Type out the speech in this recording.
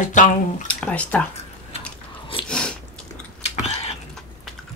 맛있다. 맛있다.